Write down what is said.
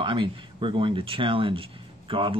I mean, we're going to challenge God.